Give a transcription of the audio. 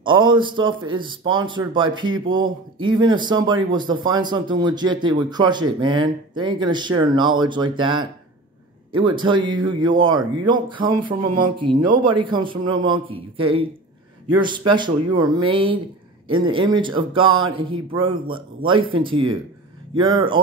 All this stuff is sponsored by people. Even if somebody was to find something legit, they would crush it, man. They ain't going to share knowledge like that. It would tell you who you are. You don't come from a monkey. Nobody comes from no monkey, okay? You're special. You are made in the image of God, and he brought life into you. You're